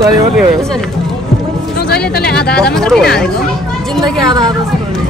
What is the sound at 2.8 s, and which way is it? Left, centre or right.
Speech, centre.